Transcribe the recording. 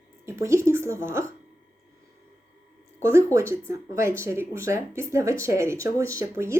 І по їхніх словах, коли хочеться ввечері уже після вечері чогось ще поїсти,